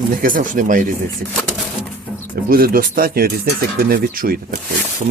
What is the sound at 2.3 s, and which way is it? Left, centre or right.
Speech, right.